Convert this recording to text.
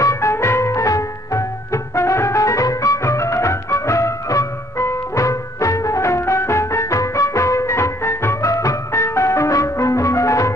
(no speech)